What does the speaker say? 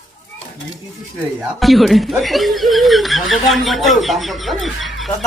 কি দিছিস রে ইয়ার? কত দাম কত? দাম কত জানিস?